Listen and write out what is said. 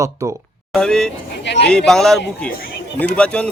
দত্ত। ভাবে এই বাংলার বুকে নির্বাচন।